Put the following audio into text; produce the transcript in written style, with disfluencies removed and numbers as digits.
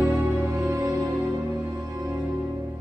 (no speech)